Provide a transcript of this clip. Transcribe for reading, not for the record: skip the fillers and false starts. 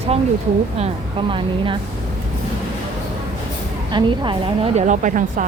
ช่อง YouTube ประมาณนี้นะ อันนี้ถ่ายแล้วเนอะเดี๋ยวเราไปทางซ้าย